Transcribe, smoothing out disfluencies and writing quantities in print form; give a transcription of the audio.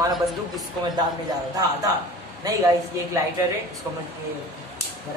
हमारा बंदूक, इसको मैं दागने जा रहा हूँ, धा धा। नहीं गाइस, ये एक लाइटर है, इसको मैं।